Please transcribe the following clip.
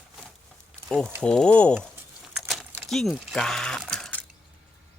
โอ้โห กิ้งก่า